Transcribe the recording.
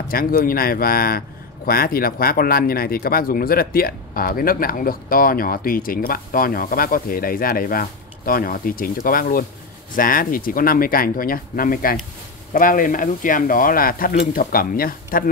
Tráng gương như này và khóa thì là khóa con lăn như này thì các bác dùng nó rất là tiện, ở cái nấc nào cũng được, to nhỏ tùy chỉnh các bạn, to nhỏ các bác có thể đẩy ra đẩy vào, to nhỏ tùy chỉnh cho các bác luôn. Giá thì chỉ có 50 cành thôi nhá, 50 cành. Các bác lên mã giúp cho em đó là thắt lưng thập cẩm nhá, thắt.